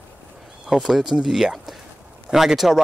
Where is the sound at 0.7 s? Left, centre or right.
Centre.